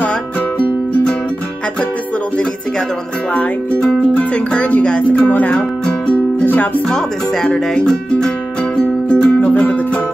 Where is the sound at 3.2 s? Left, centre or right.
Left.